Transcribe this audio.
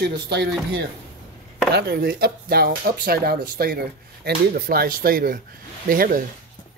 See the stator in here. That is the up down, upside down the stator, and this is the fly stator. They have the